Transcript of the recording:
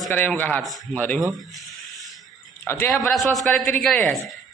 करे हूँ का हाथ संगवारी हो। अउ ते ह ब्रश वश करे ते नहीं करे हस?